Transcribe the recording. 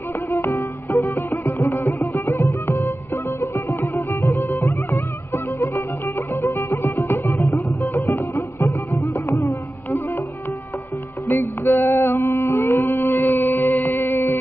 Nigam.